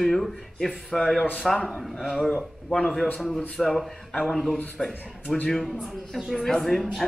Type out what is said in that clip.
You if your son or one of your son would say, "I want to go to space"? Would you Approve it. Help him?